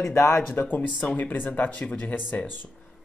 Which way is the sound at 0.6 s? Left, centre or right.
Left.